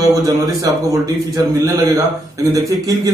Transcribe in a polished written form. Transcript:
वो जनवरी से आपको वोल्टी फीचर मिलने लगेगा। लेकिन देखिए किन किन।